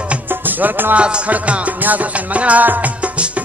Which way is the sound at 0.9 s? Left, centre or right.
Right.